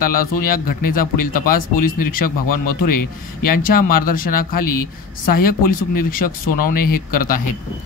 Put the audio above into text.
आला असून या घटनेचा पुढील तपास पोलीस निरीक्षक भगवान मथुरे यांच्या मार्गदर्शनाखाली सहाय्यक पोलीस उपनिरीक्षक सोनावणे हे करत आहेत.